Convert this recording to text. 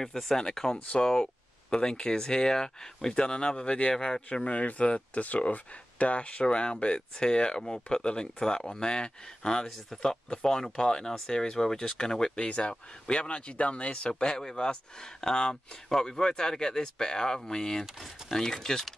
The center console, the link is here. We've done another video of how to remove the sort of dash around bits here, and we'll put the link to that one there. And now this is the final part in our series where we're just going to whip these out. We haven't actually done this, so bear with us. Right, we've worked out how to get this bit out, haven't we, Ian? And you can just